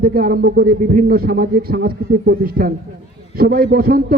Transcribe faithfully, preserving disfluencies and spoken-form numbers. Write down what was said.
থেকে আরম্ভ করে বিভিন্ন সামাজিক সাংস্কৃতিক প্রতিষ্ঠান সবাই বসন্ত।